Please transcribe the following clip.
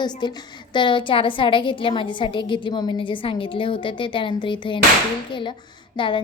असतील. तर चार साड्या घेतल्या, माझ्यासाठी एक घेतली, मम्मीने जे सांगितले होते ते. त्यानंतर इथं यांनी बिल केलं दादा.